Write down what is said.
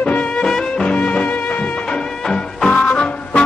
(no speech)